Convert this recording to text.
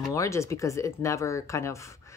More, just because it never kind of